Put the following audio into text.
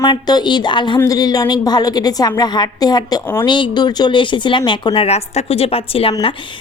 আমার তো ঈদ আলহামদুলিল্লাহ অনেক ভালো কেটেছে। আমরা হাঁটতে হাঁটতে অনেক দূর চলে এসেছিলাম, এখন আর রাস্তা খুঁজে পাচ্ছিলাম না।